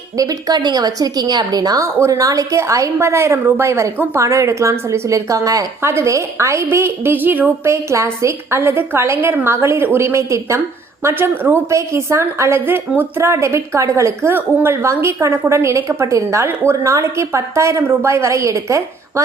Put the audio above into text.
Debit card நீங்க வச்சிருக்கீங்க அப்படின்னா ஒரு நாளைக்கு 50,000 ரூபாய் வரைக்கும் பணம் எடுக்கலாம்னு சொல்லியிருக்காங்க. அதுவே ஐபி டிஜி ரூபே கிளாசிக் அல்லது கலைஞர் மகளிர் உரிமை திட்டம் மற்றும் ரூபே கிசான் அல்லது முத்ரா டெபிட் கார்டுகளுக்கு உங்கள் வங்கி கணக்குடன் இணைக்கப்பட்டிருந்தால் ஒரு நாளைக்கு 10,000 ரூபாய் வரை எடுக்க.